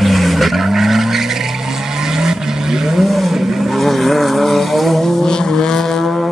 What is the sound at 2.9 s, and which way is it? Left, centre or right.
Vehicle, centre.